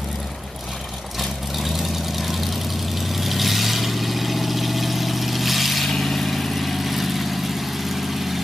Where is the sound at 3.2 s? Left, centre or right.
Centre.